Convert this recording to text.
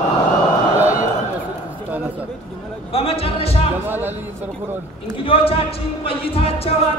በመጨረሻ እንግዶቻችን ቆይታቸው።